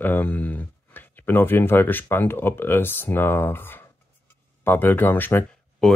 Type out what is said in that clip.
Ich bin auf jeden Fall gespannt, ob es nach Bubblegum schmeckt.